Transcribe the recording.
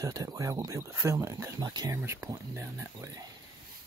Out that way I won't be able to film it because my camera's pointing down that way.